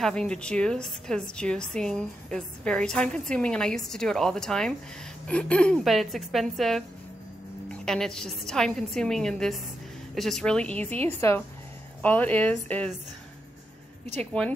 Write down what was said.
Having to juice, because juicing is very time consuming, and I used to do it all the time, but it's expensive and it's just time consuming, and this is just really easy. So all it is is you take one